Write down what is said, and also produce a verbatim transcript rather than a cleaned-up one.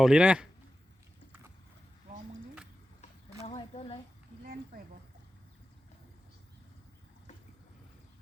าหลีนะ ลองมึงดิ มาห้อยต้นเลย ที่เล่นไปบ่